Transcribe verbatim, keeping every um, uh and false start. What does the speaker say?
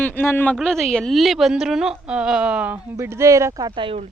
ನನ್ನ ಮಗಳದು ಎಲ್ಲಿ ಬಂದ್ರೂ ಬಿಡದೇ ಇರೋ ಕಾಟ ಇವಳು.